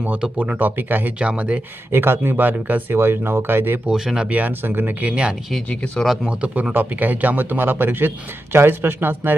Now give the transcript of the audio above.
महत्त्वपूर्ण टॉपिक आहे, ज्यामध्ये एकात्मिक बाल विकास सेवा योजना व कायदे, पोषण अभियान, संगणकीय ज्ञान ही जी की सर्वात महत्त्वपूर्ण टॉपिक आहे, ज्यामध्ये तुम्हाला परीक्षेत 40 प्रश्न असणार.